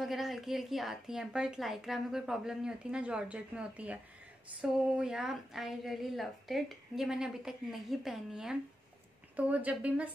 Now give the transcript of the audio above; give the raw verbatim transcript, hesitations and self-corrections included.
वगैरह हल्की हल्की आती हैं, बट लाइक्रा में कोई प्रॉब्लम नहीं होती ना, जॉर्जेट में होती है। So yeah I really loved it. ये मैंने अभी तक नहीं पहनी है, तो जब भी मैं।